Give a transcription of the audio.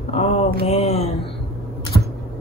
Oh man.